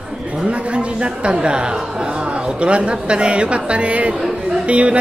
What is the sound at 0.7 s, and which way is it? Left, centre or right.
Speech, right.